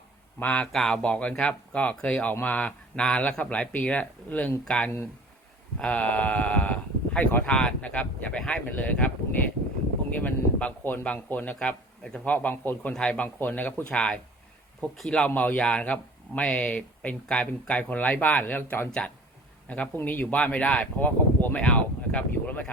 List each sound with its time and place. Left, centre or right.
0.3 s speech: centre
12.9 s speech: centre
13.2 s speech: left
13.9 s speech: centre
15.3 s a man's voice: centre